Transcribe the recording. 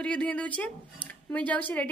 ଟିକେ ଧୁଇ ଦଉଛେ, ମୁଇଁ ଯାଉଛେ ରେଡି।